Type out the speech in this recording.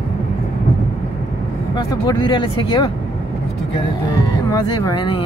कस्तो बोट बिरुवाले छेक्यो हो? कस्तो के अरे त्यो मजै भएन।